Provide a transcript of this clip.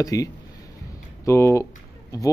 थी तो वो।